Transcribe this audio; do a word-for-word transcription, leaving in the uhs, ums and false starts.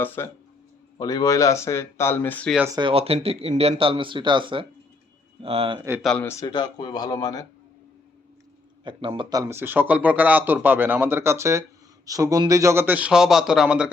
আছে, olive oil আছে, তাল মিশ্রি আছে, অথেন্টিক ইন্ডিয়ান তাল মিশ্রিটা আছে। আহ, এই তাল মিশ্রিটা খুবই ভালো মানে এক নম্বর তাল মিশ্রি। সকল প্রকার আতর পাবেন আমাদের কাছে, সুগন্ধি জগতের সব আতর আমাদের।